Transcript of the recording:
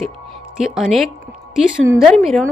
ती सुंदर मिरवणूक.